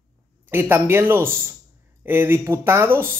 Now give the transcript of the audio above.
Y también los diputados.